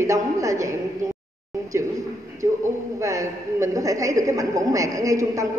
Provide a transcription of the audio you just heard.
Đóng là dạng chữ chữ U và mình có thể thấy được cái mảnh võng mạc ở ngay trung tâm.